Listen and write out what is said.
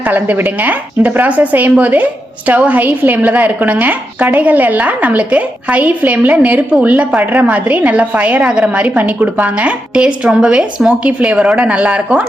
கலந்து விடுங்க. இந்த ப்ராசஸ் செய்யும்போது ஸ்டவ் ஹை ஃப்ளேம்ல தான் இருக்கணுங்க. கடைகள் எல்லாம் நம்மளுக்கு ஹை ஃப்ளேம்ல நெருப்பு உள்ள படுற மாதிரி நல்லா ஃபயர் ஆகுற மாதிரி பண்ணி கொடுப்பாங்க. டேஸ்ட் ரொம்பவே ஸ்மோக்கி ஃப்ளேவரோட நல்லா இருக்கும்.